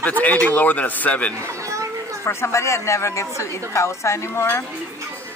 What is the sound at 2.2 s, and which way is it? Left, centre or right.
A woman's voice, left.